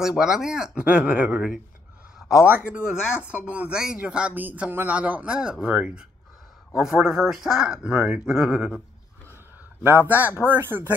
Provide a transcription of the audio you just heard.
What I meant. All I can do is ask someone's age if I meet someone I don't know, right? Or for the first time, right? Now, if that person